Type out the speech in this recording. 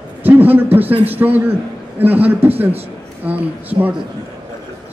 200% stronger and 100% smarter.